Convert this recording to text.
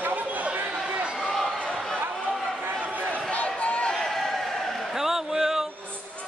Come on, Will.